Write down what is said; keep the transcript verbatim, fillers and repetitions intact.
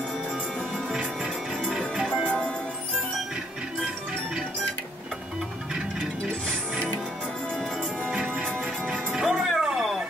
Numero.